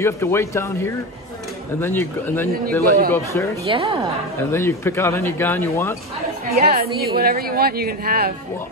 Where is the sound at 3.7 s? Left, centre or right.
Centre.